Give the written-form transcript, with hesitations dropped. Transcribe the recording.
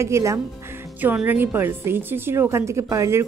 গেলাম চন্দ্রানী পার্লসে। ইচ্ছে ছিল ওখান থেকে পার্লের।